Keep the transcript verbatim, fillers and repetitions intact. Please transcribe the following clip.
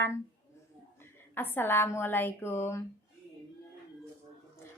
আসসালামু আলাইকুম।